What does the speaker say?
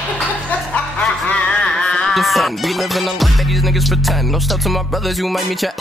The fun. We live in a life that these niggas pretend. No step to my brothers, you might meet your.